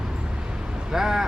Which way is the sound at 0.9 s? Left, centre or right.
Centre.